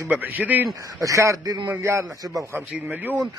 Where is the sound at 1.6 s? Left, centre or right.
Right.